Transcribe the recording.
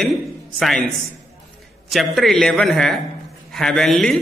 In science. Chapter 11 है heavenly.